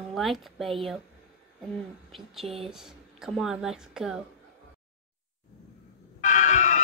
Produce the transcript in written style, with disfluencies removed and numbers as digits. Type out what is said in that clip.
Like video and bitches. Come on, let's go.